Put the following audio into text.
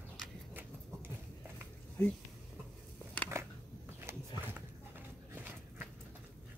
はい。